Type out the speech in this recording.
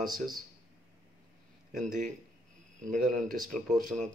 Masses in the middle and distal portion of